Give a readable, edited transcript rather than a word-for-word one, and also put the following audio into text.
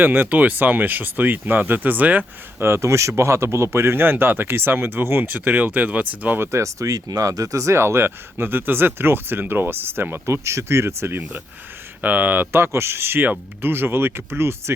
Не той самий, що стоїть на ДТЗ, тому що багато було порівнянь. Да, такий самий двигун 4LT22VT стоїть на ДТЗ, але на ДТЗ трьохциліндрова система, тут 4 циліндри. Також ще дуже великий плюс цих.